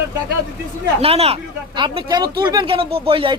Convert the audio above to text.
টাকা দিতেছি না। না না, আপনি কেন তুলবেন কেন বইলে?